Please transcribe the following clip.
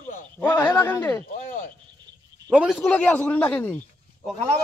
ও, হে রাখেন রে। রমন স্কুলে গিয়া ছুরি রাখেনি? ও খালা।